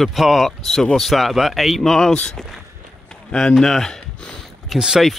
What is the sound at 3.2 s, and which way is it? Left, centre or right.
Speech, centre.